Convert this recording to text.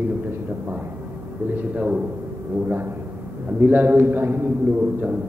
লোকটা সেটা পায়, পেলে সেটাও ও রাখে। আর নীলার ওই কাহিনীগুলো ওর জানতে।